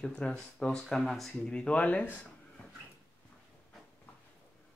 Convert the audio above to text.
Otras dos camas individuales.